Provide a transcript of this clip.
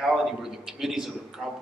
Where the committees of the